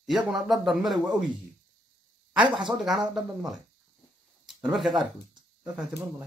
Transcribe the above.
Iyaguna dhadhan male, waa og yihiin. Aniga waxaan soo dhigaana dhadhan male marmarka qaarkood, ma fahamtay? Mar.